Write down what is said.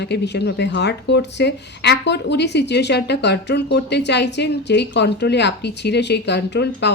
ভীষণভাবে হার্ট করছে। এখন উনি সিচুয়েশানটা কন্ট্রোল করতে চাইছেন, যেই কন্ট্রোলে আপনি ছিলেন সেই কন্ট্রোল।